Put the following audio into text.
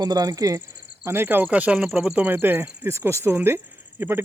పొందడానికి అనేక అవకాశాలను ప్రభుత్వం అయితే తీసుకొస్తూ ఉంది. ఇప్పటి.